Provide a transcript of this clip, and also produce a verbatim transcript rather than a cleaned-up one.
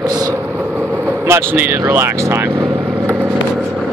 Much needed relaxed time.